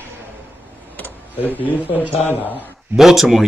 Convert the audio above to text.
So if you from China. Baltimore.